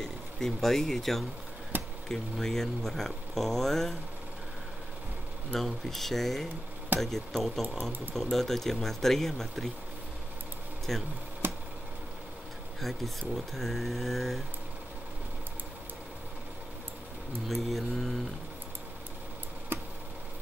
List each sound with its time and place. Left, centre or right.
0.0 s speech: centre
1.7 s a sound: right
2.0 s speech: centre
5.5 s speech: centre
10.9 s speech: centre
11.4 s a sound: right
13.6 s speech: centre
17.6 s speech: centre
19.7 s tick: right